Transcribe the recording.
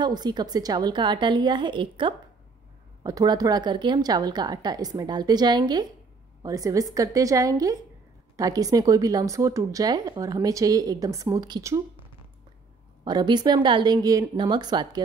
उसी कप से चावल का आटा लिया है 1 कप, और थोड़ा थोड़ा करके हम चावल का आटा इसमें डालते जाएंगे और इसे विस्क करते जाएंगे ताकि इसमें कोई भी लम्स हो टूट जाए। और हमें चाहिए एकदम स्मूथ खीचू। और अभी इसमें हम डाल देंगे नमक स्वाद के।